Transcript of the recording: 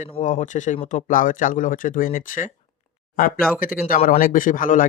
ও হচ্ছে সেই মতো পোলাওয়ের চালগুলো হচ্ছে ধুয়ে নিচ্ছে। আর পোলাও খেতে কিন্তু আমার অনেক বেশি ভালো লাগে।